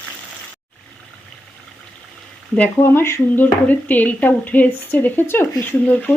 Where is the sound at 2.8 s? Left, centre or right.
Left; by 6.1 s centre.